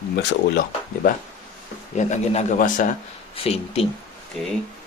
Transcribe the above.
Sa ulo, di ba? Yan ang ginagawa sa fainting. Okay?